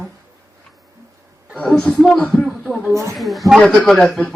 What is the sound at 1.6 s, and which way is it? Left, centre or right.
A man's voice, centre.